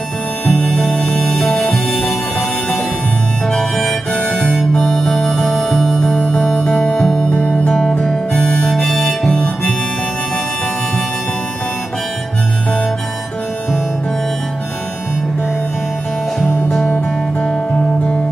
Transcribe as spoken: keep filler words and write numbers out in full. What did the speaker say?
(no speech)